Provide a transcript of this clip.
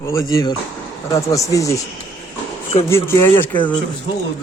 Владимир, рад вас видеть. В кабинке Орешка. Щоб з голоду.